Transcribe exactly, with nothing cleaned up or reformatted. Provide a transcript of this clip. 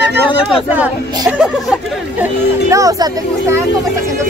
No, o sea, no, o sea, ¿te gusta cómo está haciendo?